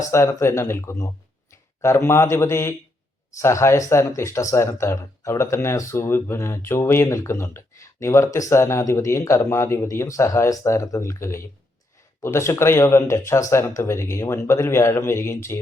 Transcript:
സ്ഥാനത്ത് തന്നെ നിൽക്കുന്നു. കർമാധിപതി സഹായസ്ഥാനത്ത് ഇഷ്ടസ്ഥാനത്താണ്. അവിടെ തന്നെ ചൊവ്വയും നിൽക്കുന്നുണ്ട്. നിവർത്തി സ്ഥാനാധിപതിയും കർമാധിപതിയും സഹായസ്ഥാനത്ത് നിൽക്കുകയും ബുധശുക്രയോഗം രക്ഷാസ്ഥാനത്ത് വരികയും 9-ൽ വ്യാഴം വരികയും.